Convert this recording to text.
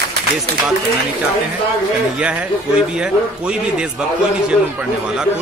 देश की बात करना नहीं चाहते हैं। कन्हैया है, कोई भी है, कोई भी देशभक्त, कोई भी जेल में पड़ने वाला, कोई।